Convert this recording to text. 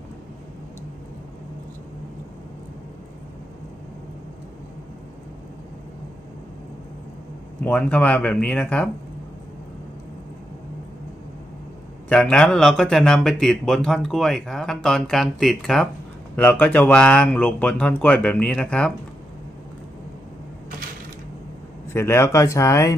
ม้วนเข้ามาแบบนี้นะครับ จากนั้นเราก็จะนำไปติดบนท่อนกล้วยครับขั้นตอนการติดครับเราก็จะวางลงบนท่อนกล้วยแบบนี้นะครับ เสร็จแล้วก็ใช้